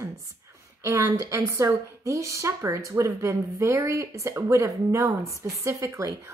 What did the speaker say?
And so these shepherds would have known specifically